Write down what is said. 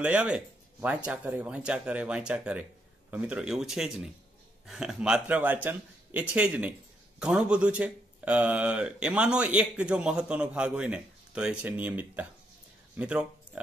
લઈ આવે, વાંચા કરે, વાંચા કરે, વાંચા કરે. પણ મિત્રો, એવું છે જ નહીં. માત્ર વાંચન એ છે જ નહીં, ઘણું બધું છે. એમાંનો એક જો મહત્વનો ભાગ હોય ને તો એ છે નિયમિતતા. મિત્રો.